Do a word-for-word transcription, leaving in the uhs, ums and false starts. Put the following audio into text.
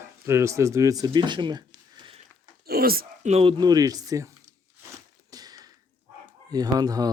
Прирости здаються більшими. Ось на одну річці. Гігант.